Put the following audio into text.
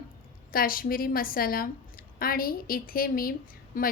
काश्मीरी मसाला आणि इथे मी.